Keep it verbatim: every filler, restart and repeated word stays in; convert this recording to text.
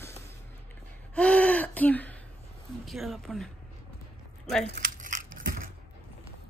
Ah, aquí. Aquí lo voy a poner. Bye.